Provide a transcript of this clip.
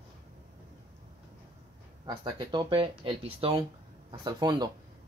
Hasta que tope el pistón hasta el fondo.